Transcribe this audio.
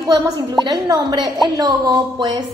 Podemos incluir el nombre, el logo, pues.